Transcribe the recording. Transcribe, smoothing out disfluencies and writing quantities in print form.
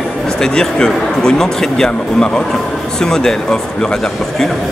C'est-à-dire que pour une entrée de gamme au Maroc, ce modèle offre le radar de recul.